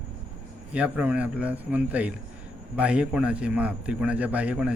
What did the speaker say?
याप्रमाणे आपल्याला म्हणता येईल, बाह्यकोणाचे माप, त्रिकोणाच्या बाह्यकोणाचे.